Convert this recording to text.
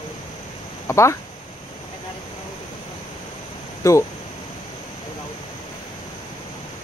Apa? Tuh.